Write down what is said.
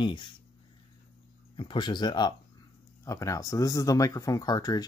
And pushes it up and out. So this is the microphone cartridge.